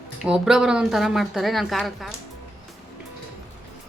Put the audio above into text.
ಒಬ್ರೊಬ್ರು ಒಂದೊಂದು ಥರ ಮಾಡ್ತಾರೆ. ನಾನು ಖಾರ ಖಾರ.